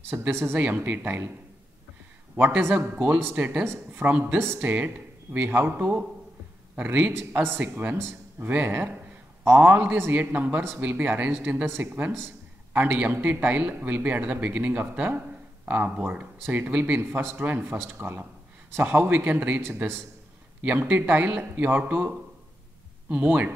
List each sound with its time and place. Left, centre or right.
0.3 s speech: right
0.6 s speech: right
2.3 s speech: right
3.6 s speech: right
4.6 s a man's voice: right